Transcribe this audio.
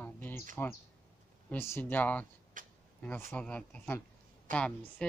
Vékony, és így meg azt hozzáteszem, kb.